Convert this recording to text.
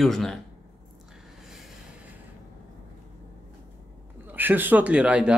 Южная. 600 лир ayda.